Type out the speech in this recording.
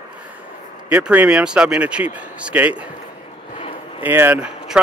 Get premium, stop being a cheap skate, and